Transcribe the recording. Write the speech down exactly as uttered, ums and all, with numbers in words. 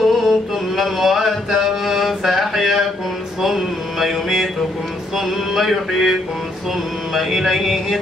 كنتم أمواتا فأحياكم ثم يميتكم ثم يحييكم ثم إليه.